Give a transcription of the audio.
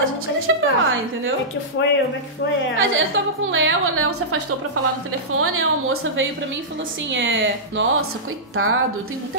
A gente deixa pra lá, entendeu? O que foi? Como é que foi? Eu tava com o Léo, a Léo se afastou pra falar no telefone, aí a moça veio pra mim e falou assim, nossa, coitado, tem muita